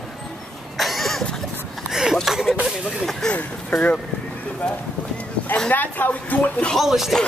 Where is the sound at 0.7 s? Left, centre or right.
Centre.